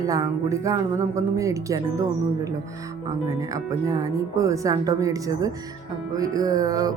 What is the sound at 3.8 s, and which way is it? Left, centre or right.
Speech, centre.